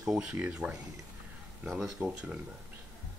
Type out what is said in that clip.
Scotia is right here. Now let's go to the maps.